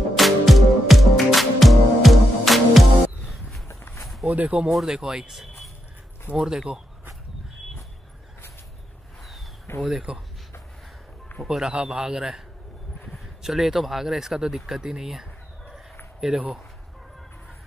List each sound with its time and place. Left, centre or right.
0.1 s music: centre
4.3 s speech: right
4.6 s speech: centre
4.9 s a man's voice: centre
6.3 s speech: centre
9.7 s speech: left
10.1 s a man's voice: right
11.4 s a man's voice: centre
13.4 s speech: centre